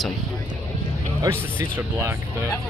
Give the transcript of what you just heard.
I wish the seats were black though.